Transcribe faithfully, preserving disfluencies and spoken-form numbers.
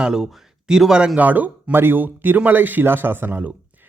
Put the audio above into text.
తిరువలంగాడు మరియు తిరుమలై శిలాశాసనాలు.